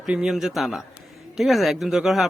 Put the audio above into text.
Premium যে তা না, ঠিক আছে? একদম দরকার হয়।